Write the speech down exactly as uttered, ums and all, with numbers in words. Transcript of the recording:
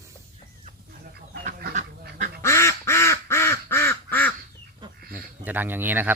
นี่มันจะดังอย่างนี้นะครับ